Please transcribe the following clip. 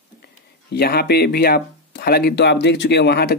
यहाँ पे भी आप, हालांकि तो आप देख चुके हैं वहां तक।